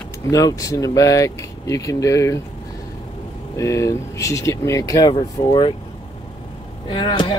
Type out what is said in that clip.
Notes in the back you can do. And she's getting me a cover for it. And I have